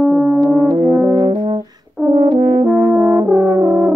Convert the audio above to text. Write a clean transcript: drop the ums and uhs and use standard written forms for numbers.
(no speech)